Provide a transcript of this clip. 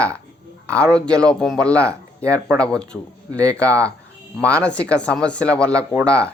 ఆరోగ్య లోపం వల్ల ఏర్పడవచ్చు, లేక మానసిక సమస్యల వల్ల కూడా.